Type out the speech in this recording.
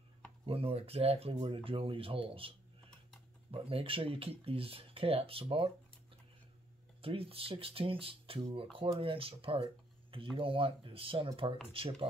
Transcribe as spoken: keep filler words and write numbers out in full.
We'll know exactly where to drill these holes. But make sure you keep these caps about three sixteenths to a quarter inch apart, because you don't want the center part to chip out.